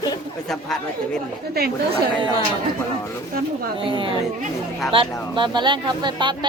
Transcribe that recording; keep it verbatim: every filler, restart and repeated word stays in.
ไปสัมภาษณ์ว่าจะเว้น แต่งตัวสวย ไปหล่อไปหล่อลูก ตอนผู้บ่าวแต่ง นี่สิภาพ บัด ไปหล่อ บัดมาแรงครับไปปั๊บ